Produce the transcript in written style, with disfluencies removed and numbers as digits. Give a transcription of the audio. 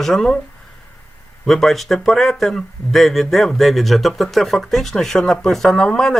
Множину. Ви бачите перетин D від F, D від G. Тобто це фактично, що написано в мене.